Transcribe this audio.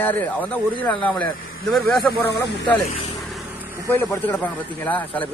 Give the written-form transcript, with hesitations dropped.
அவன் தான் ஒரிஜினல் அண்ணாமலையார். இந்த மாதிரி வேஷம் போறவங்க முட்டாளு, குப்பையில படுத்து கிடப்பாங்க பாத்தீங்களா சில.